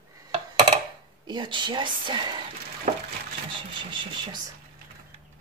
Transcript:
И от счастья. Сейчас, сейчас, сейчас, сейчас.